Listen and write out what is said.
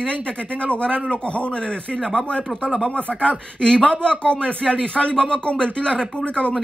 Que tenga los granos y los cojones de decirle: vamos a explotarla, vamos a sacar y vamos a comercializar y vamos a convertir la República Dominicana.